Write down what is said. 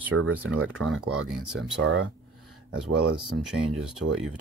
Service and Electronic Logging Samsara, as well as some changes to what you've